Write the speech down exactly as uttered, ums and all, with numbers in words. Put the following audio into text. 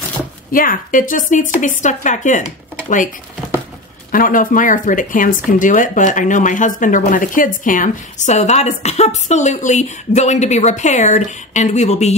Yeah, it just needs to be stuck back in. Like, I don't know if my arthritic hands can do it, but I know my husband or one of the kids can. So that is absolutely going to be repaired and we will be